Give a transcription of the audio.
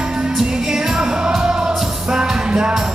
Digging a hole to find out.